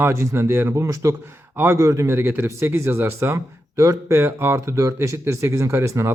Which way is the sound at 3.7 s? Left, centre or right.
Right.